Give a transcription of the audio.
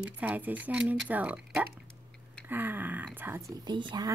在这下面走的啊，超级飞侠。